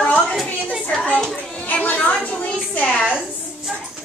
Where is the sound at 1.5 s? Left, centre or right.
Left.